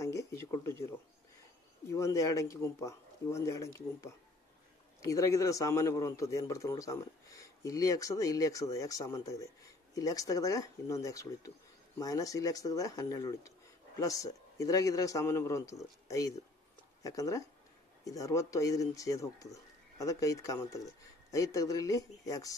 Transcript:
ಹಂಗೆ is equal to 0. ಈ ಒಂದು ಎರಡು ಅಂಕಿ ಗುಂಪ, ಈ ಒಂದು ಎರಡು ಅಂಕಿ ಗುಂಪ. ಇದ್ರಾಗಿದ್ರೆ ಸಾಮಾನ್ಯ ಬರುವಂಥದ್ದು ಏನು ಬರ್ತದೆ ನೋಡಿ. ಸಾಮಾನ್ಯ ಇಲ್ಲಿ ಎಕ್ಸ್ ಅದ, ಇಲ್ಲಿ ಎಕ್ಸ್ ಅದ, ಎಕ್ಸ್ ಸಾಮಾನ್ಯ ತೆಗೆದೆ. ಇಲ್ಲಿ ಎಕ್ಸ್ ತೆಗೆದಾಗ ಇನ್ನೊಂದು ಎಕ್ಸ್ ಉಳಿತು. ಮೈನಸ್ ಇಲ್ಲಿ ಎಕ್ಸ್ ತೆಗೆದಾಗ 12 ಉಳಿತು. ಪ್ಲಸ್ ಇದ್ರಾಗ ಸಾಮಾನ್ಯ ಬರುವಂಥದ್ದು 5, ಯಾಕಂದ್ರೆ ಇದು 60 5ರಿಂದ ಸೇದ್ ಹೋಗ್ತದೆ, ಅದಕ್ಕೆ 5 ಕಾಮನ್ ತೆಗೆದೆ. 5 ತೆಗೆದ್ರೆ ಇಲ್ಲಿ ಎಕ್ಸ್.